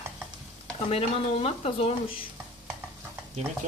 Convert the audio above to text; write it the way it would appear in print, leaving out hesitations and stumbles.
Kameraman olmak da zormuş. Yemek.